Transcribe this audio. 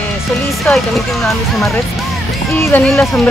Solista y también tiene una banda que se llama Red. Y Daniela Zambrano.